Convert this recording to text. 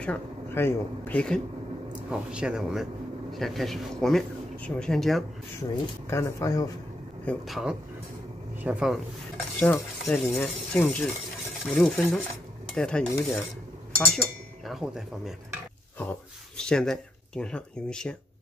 片，还有培根。好，现在我们先开始和面。首先将水、干的发酵粉还有糖先放里，这样在里面静置5、6分钟，待它有一点发酵，然后再放面粉。好，现在顶上有一些。